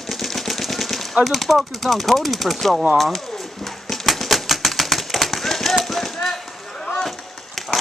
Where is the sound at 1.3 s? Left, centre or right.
Centre.